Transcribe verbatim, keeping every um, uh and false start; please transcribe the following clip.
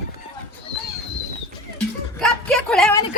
गपके खुळ्यावानी.